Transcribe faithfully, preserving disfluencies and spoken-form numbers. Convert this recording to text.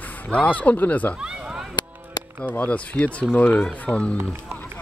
Lars und drin ist er. Da war das vier zu null von